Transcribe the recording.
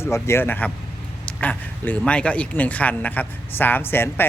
รถเยอะนะครับ อ่ะหรือไม่ก็อีกหนึ่งคันนะครับ